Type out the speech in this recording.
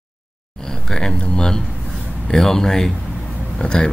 Các em thân mến, thì hôm nay thầy.